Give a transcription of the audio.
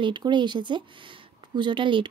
Late করে এসেছে, পুজোটা লেট।